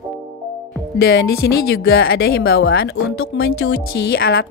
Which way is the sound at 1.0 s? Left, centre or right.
Left.